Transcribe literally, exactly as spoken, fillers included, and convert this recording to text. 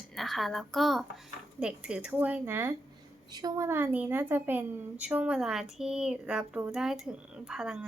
นะคะ แล้วก็เด็กถือถ้วยนะ ช่วงเวลานี้น่าจะเป็นช่วงเวลาที่รับรู้ได้ถึงพลังงาน